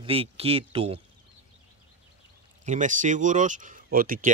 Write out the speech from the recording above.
Δική του. Είμαι σίγουρος ότι και